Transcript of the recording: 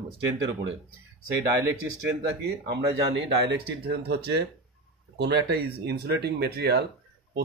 স্ট্রেংথের উপরে। সেই ডাইইলেকট্রিক স্ট্রেংথটা কি আমরা জানি? ডাইইলেকট্রিক স্ট্রেংথ হচ্ছে কোনো একটা ইনসুলেটিং মেটেরিয়াল।